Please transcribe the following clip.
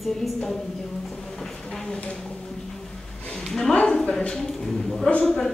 Спеціаліста відділу землекористування та екології. Немає заперечень? Прошу.